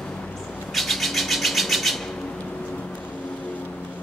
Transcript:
(no speech)